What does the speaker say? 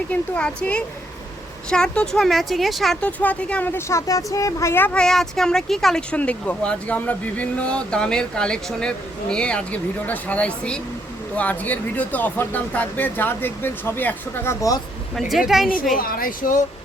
কিন্তু আছি সার্থ ছোঁয়া ম্যাচিং এ। সার্থ ছোঁয়া থেকে আমাদের সাথে আছে ভাইয়া। ভাইয়া, আজকে আমরা কি কালেকশন দেখব? তো আজকে আমরা বিভিন্ন দামের কালেকশনের নিয়ে আজকে ভিডিওটা সাজাইছি। তো আজকের ভিডিওতে অফার দাম থাকবে, যা দেখবেন সবই 100 টাকা গজ। মানে যেটাই নিবে। 200, 250।